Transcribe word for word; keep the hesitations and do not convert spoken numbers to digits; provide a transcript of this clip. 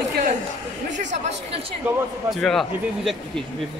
Monsieur, ça passe sur quelle chaîne? Comment c'est passé? Tu verras. Je vais vous expliquer. Je vais vous.